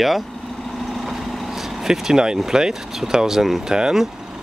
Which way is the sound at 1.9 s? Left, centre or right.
Centre.